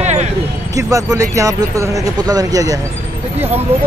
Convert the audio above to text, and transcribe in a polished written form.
किस बात को लेकर यहाँ विरोध प्रदर्शन करके पुतला दहन किया गया है? देखिए, हम लोगों